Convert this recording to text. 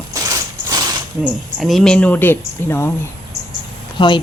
นี่ อันนี้เมนูเด็ดพี่น้องนี่ หอย